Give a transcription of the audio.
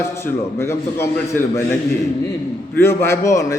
আসছিল, মেকআপ তো কমপ্লিট ছিল ভাই নাকি? প্রিয় ভাই বোন।